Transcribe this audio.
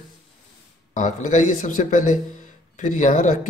Arc लगाइए सबसे पहले, फिर यहाँ रख।